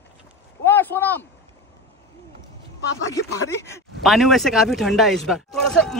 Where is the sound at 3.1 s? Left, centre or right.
Centre.